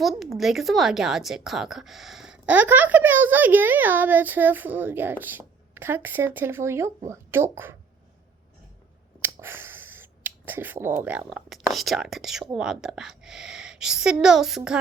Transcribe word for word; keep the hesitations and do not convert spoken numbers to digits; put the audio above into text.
Ne zaman gelecek kanka? Ee, kanka birazdan gelir ya. Ben telefonu gerçi. Kanka, senin telefonun yok mu? Yok. Of, telefon olmayan vardı. Hiç arkadaş olmam da ben. Şu senin olsun kanka.